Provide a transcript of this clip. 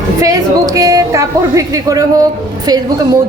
ফেসবুকে কাপড় বিক্রি করে হোক, ফেসবুকে মধু।